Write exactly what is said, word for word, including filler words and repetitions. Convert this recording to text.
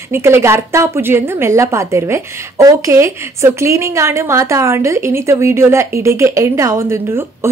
ನಿಕಲೆಗ್ ಅರ್ಥ ಆಪುಜಿ ಎಂದು ಮೆಲ್ಲ ಪಾತೆರ್ವೆ. Okay, so cleaning and Mata and ಇನಿತ ವಿಡಿಯೋಲ ಇಡೆಗೆ ಎಂಡ್ ಆವೊಂದುಂಡು.